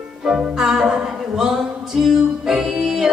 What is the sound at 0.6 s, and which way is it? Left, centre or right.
Music, centre.